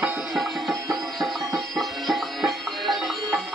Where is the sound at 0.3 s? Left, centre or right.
Centre.